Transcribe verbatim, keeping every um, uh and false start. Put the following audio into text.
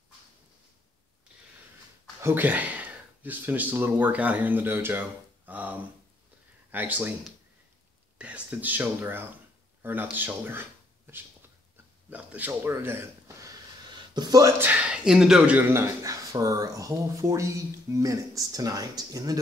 Okay, just finished a little workout here in the dojo. Um, I actually tested the shoulder out, or not the shoulder, the shoulder, not the shoulder again. The foot in the dojo tonight for a whole forty minutes tonight in the